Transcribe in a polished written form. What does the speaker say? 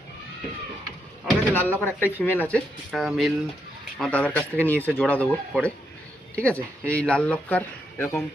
আমার কাছে লাল লক্ষার একটাই ফিমেল আছে, একটা মেল আমার দাদার কাছ থেকে নিয়ে এসে জোড়া দেবো পরে, ঠিক আছে। এই লাল লক্ষার এরকম।